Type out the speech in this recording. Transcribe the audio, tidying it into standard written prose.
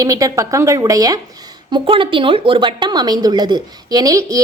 Metre பக்கங்கள் உடைய முக்கோணத்தினுள் ஒரு வட்டம் அமைந்துள்ளது எனில்.